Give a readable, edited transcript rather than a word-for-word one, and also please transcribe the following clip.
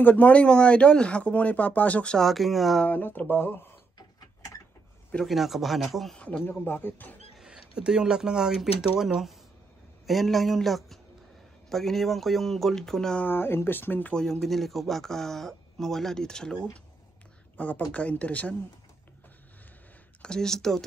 Good morning, mga idol. Ako muna ipapasok sa aking trabaho. Pero kinakabahan ako. Alam niyo kung bakit? Ito yung lock ng aking pintuan, no? Ayan lang yung lock. Pag iniwan ko yung gold ko na investment ko, yung binili ko, baka mawala dito sa loob. Baka pagka-interesan. Kasi sa